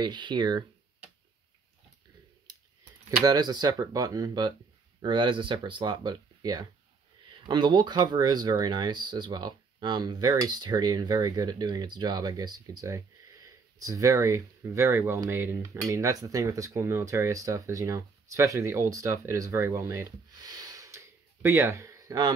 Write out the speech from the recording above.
Here, because that is a separate button, but, or that is a separate slot, but yeah. The wool cover is very nice as well. Very sturdy and very good at doing its job, I guess you could say. It's very, very well made, and I mean, that's the thing with this cool Militaria stuff is, you know, especially the old stuff, it is very well made. But yeah,